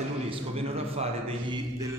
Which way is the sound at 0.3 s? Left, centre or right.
Centre.